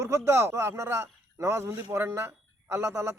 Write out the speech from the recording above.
দাও। তো আপনারা নামাজ বন্দি পড়েন না, আল্লাহ তাআলা।